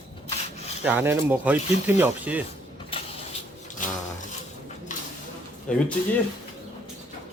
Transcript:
이 안에는 뭐 거의 빈틈이 없이, 요쪽이.